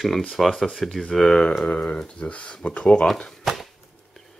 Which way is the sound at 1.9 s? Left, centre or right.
Left.